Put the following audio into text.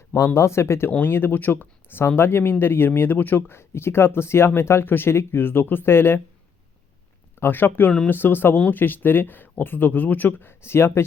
Mandal sepeti 17,5, sandalye minderi 27,5, iki katlı siyah metal köşelik 109 TL. Ahşap görünümlü sıvı sabunluk çeşitleri 39,5, siyah peçete.